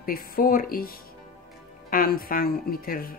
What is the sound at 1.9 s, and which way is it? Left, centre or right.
Speech, left.